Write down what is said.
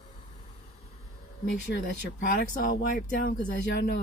Make sure that your product's all wiped down, because as y'all know,